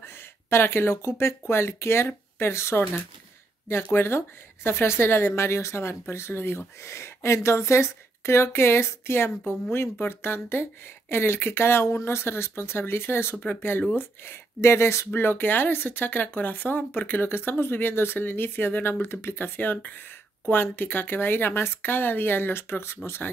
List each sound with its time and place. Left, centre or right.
0.0 s a woman's voice: left
15.0 s speech: left